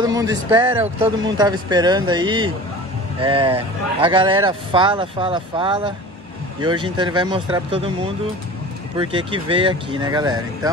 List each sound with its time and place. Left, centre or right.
0.0 s speech: centre